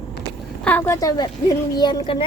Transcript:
ภาพก็จะแบบเวียนๆกันนะ